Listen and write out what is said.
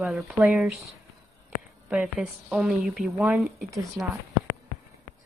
Other players. But if it's only UP1, it does not.